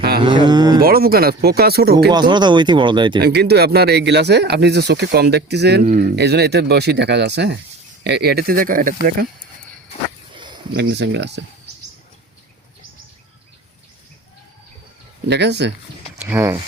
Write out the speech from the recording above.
হ্যাঁ, বড় পোকা না, পোকা ছোট, কিন্তু ওইতে বড় দাইতে। কিন্তু আপনার এই গ্লাসে আপনি যে চোখে কম দেখতেছেন, এই জন্য এতে বেশি দেখা যাচ্ছে। হ্যাঁ, এটাতে দেখা, এটাতে দেখা, ম্যাগনেসিয়াম গ্লাসে দেখা যাচ্ছে। হ্যাঁ।